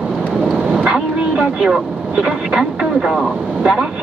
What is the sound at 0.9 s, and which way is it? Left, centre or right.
Speech, centre.